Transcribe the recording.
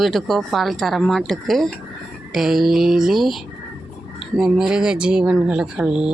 வீட்டுக்கோ பால் தர மாட்டுக்கு டெய்லி இந்த மிருக ஜீவன்களுக்கெல்லாம்.